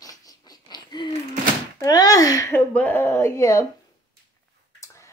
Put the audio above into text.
But yeah.